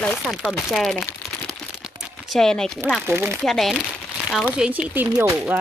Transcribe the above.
Đấy, sản phẩm chè này. Chè này cũng là của vùng Phe Đén. Cô chú anh chị tìm hiểu.